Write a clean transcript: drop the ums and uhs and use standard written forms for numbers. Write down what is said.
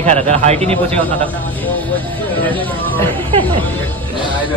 खा रहा था, हाइट ही नहीं पहुंचेगा उतना तक।